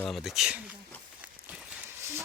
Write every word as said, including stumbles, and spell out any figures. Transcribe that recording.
Devam edelim.